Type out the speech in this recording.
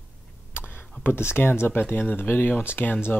I'll put the scans up at the end of the video and scans up.